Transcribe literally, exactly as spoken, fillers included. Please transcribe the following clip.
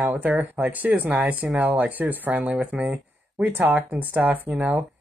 Out with her. Like, she was nice, you know, like, she was friendly with me. We talked and stuff, you know.